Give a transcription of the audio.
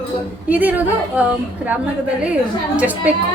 ಇದಿರೋದು ರಾಮನಗರದಲ್ಲಿ ಜಸ್ಟ್ ಬೇಕು.